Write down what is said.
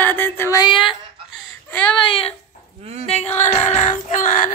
भैया, ए भैया, देखो हमारा के मार।